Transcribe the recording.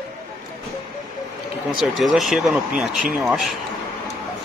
Aqui com certeza chega no pinhatinho, eu acho.